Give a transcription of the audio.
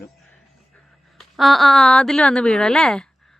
ആ ആ അതിൽ വന്ന് വീഴും അല്ലേ?